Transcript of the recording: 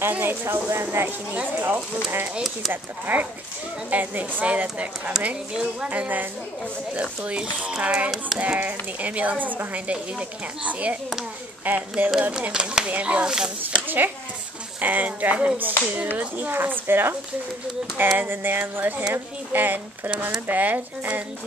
And they tell them that he needs help and that he's at the park. And they say that they're coming. And then the police car is there and the ambulance is behind it. You can't see it. And they load him into the ambulance on a stretcher and drive him to the hospital. And then they unload him and put him on a bed and